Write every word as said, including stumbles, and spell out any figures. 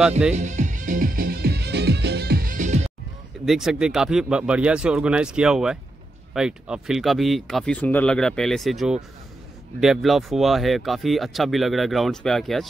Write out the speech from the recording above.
बात नहीं, देख सकते हैं काफ़ी बढ़िया से ऑर्गेनाइज किया हुआ है, राइट। अब फील्ड का भी काफ़ी सुंदर लग रहा है, पहले से जो डेवलप हुआ है काफ़ी अच्छा भी लग रहा है ग्राउंड्स पे आके आज।